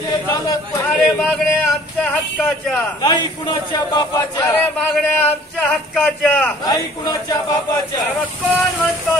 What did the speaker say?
अरे मागण्या आमच्या हक्काच्या, नाही कुणाच्या बापाच्या. अरे मागण्या आमच्या हक्काच्या, नाही कुणाच्या बापाच्या. अरे कोण म्हणतो?